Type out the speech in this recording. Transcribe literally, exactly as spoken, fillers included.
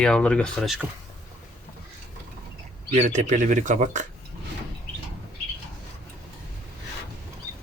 Yavruları göster aşkım. Biri tepeli, biri kabak.